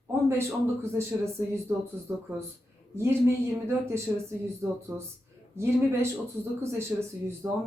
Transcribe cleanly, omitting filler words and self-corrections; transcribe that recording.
15-19 yaş arası %39, 20-24 yaş arası %30, 25-39 yaş arası %15.